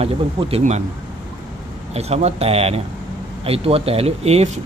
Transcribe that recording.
อย่าเพิ่งพูดถึงมัน ไอ้คำว่าแต่เนี่ย ไอ้ตัวแต่หรือ if.